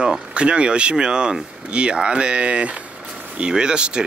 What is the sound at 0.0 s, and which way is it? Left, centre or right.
Speech, centre.